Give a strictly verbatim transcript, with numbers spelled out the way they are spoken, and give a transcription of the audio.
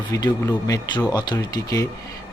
ভিডিওগুলো মেট্রো অথরিটিকে।